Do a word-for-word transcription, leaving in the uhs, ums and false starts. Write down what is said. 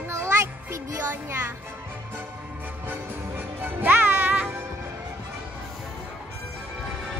Nge-like videonya. Dah.